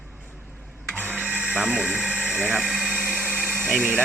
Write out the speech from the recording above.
ปั๊มหมุนเห็นไหมครับ ไม่มีแล้ว